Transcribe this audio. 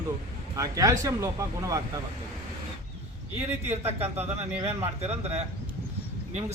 ಆ ಕ್ಯಾಲ್ಸಿಯಂ ಲೋಪ ಗುಣವಾಗ್ತಾ ಬರ್ತದೆ. ಈ ರೀತಿ ಇರ್ತಕ್ಕಂಥದ್ದನ್ನು ನೀವೇನು ಮಾಡ್ತೀರಂದರೆ ನಿಮ್ಗೆ.